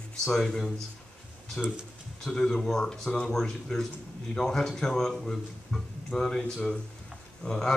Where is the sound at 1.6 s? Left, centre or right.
Left.